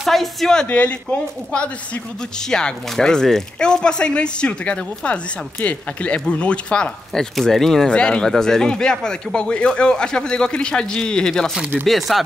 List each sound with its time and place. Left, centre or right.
0.0 s speech: centre
0.7 s speech: left
2.5 s speech: centre
11.7 s chopping: centre
12.1 s speech: centre